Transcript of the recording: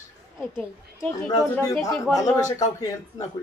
এটাই কে কি করলো, কে কি বললো, ভালোবেসে কাউকে হেল্প না করি।